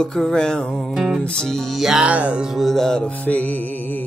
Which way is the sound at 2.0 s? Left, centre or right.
Right.